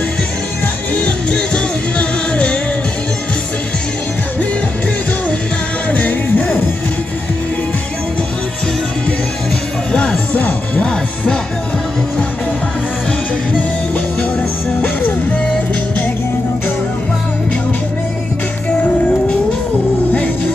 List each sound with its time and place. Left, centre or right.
0.9 s music: left
5.9 s music: left
9.9 s music: left
14.8 s music: left